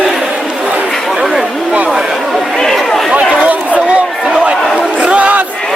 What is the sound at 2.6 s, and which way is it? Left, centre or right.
Chatter, centre.